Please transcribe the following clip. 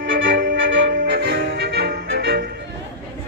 (no speech)